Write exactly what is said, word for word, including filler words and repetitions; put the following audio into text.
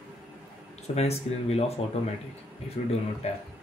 So when screen will off automatic if you do not tap.